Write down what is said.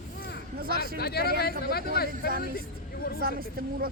Назар Шинкаренко виходить замість Тимура.